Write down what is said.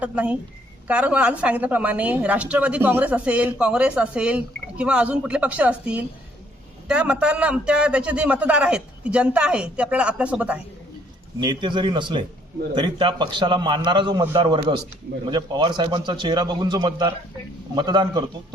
नाही, कारण आज सांगितल्याप्रमाणे राष्ट्रवादी काँग्रेस असेल, काँग्रेस असेल किंवा अजून कुठले पक्ष असतील, त्या मतांना त्याचे जे मतदार आहेत, ती जनता आहे, ती आपल्याला आपल्यासोबत आहे. नेते जरी नसले तरी त्या पक्षाला मानणारा जो मतदार वर्ग असतो, म्हणजे पवार साहेबांचा चेहरा बघून जो मतदार मतदान करतो.